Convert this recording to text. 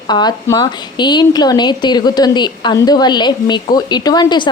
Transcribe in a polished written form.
ఆత్మ ఈ ఇంట్లోనే తిరుగుతుంది. అందువల్లే మీకు ఇటువంటి.